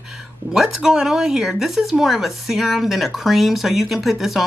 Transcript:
What's going on here? This is more of a serum than a cream, so you can put this on.